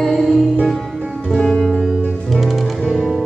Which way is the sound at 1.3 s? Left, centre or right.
Centre.